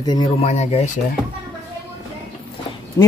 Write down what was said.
Ini rumahnya guys ya. Ini.